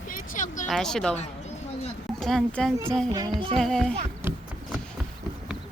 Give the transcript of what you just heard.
날씨 너무 짠짠짠.